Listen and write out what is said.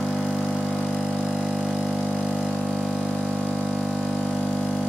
(no speech)